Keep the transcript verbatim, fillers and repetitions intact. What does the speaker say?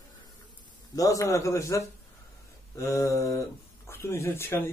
Daha sonra arkadaşlar, e, kutunun içine çıkan